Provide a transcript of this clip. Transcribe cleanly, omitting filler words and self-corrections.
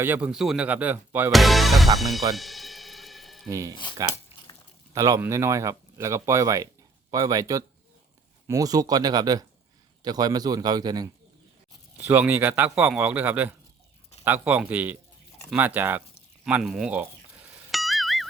อย่าเพิ่งสู้นะครับเด้อปล่อยไว้สักพักหนึ่งก่อน นี่กะ ตะล่อมน้อยๆครับ แล้วก็ปล่อยไว้ปล่อยไว้จน หมูสุกก่อนนะครับเด้อ จะคอยมาสูนเขาอีกเทื่อหนึง ช่วงนี้ก็ตักฟองออกเด้อครับเด้อ ตักฟองที่มาจากมันหมูออก